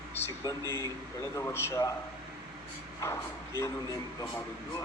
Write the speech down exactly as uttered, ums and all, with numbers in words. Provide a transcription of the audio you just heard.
ಸಿಬ್ಬಂದಿ ಕಳೆದ ವರ್ಷ ಏನು ನೇಮಕ ಮಾಡಿದ್ರು.